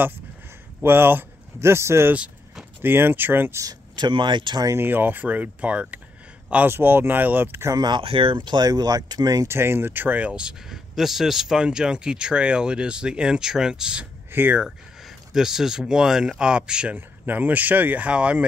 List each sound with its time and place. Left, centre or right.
0.8 s speech: right
2.1 s keys jangling: centre
2.8 s speech: right
3.6 s speech: right
4.7 s speech: right
6.7 s speech: right
7.8 s speech: right
8.6 s speech: right
9.5 s speech: right; by 14.0 s centre
14.3 s speech: right
14.6 s speech: centre